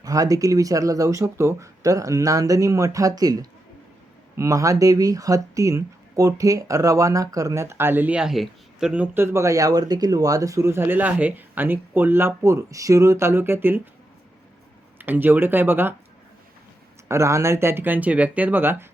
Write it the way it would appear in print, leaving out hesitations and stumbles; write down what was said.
हा देखील विचारला जाऊ शकतो. तर नांदणी मठातील महादेवी हत्तीन कोठे रवाना करण्यात आलेली आहे? तर नुकतंच बघा यावर देखील वाद सुरू झालेला आहे आणि कोल्हापूर शिरूर तालुक्यातील जेवढे काही बघा राहणारे त्या ठिकाणचे व्यक्ती आहेत बघा.